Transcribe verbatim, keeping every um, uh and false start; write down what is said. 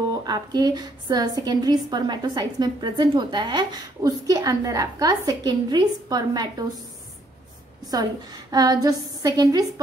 आपके secondary spermatocytes में present होता है उसके अंदर आपका सेकेंडरी स्पर्मेटो सॉरी जो सेकेंडरी।